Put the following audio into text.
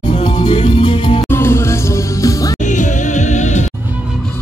También.